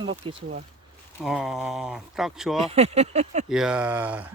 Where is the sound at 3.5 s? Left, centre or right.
Centre.